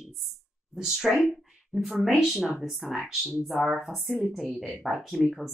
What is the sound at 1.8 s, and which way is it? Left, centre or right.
Speech, centre.